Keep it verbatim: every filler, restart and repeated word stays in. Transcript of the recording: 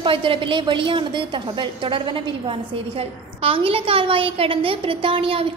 தொடர்பிலே வெளியானது தகவல். தொடர்பான விரிவான செய்திகள். ஆங்கில கால்வாயை கடந்து பிரித்தானியாவிற்கு.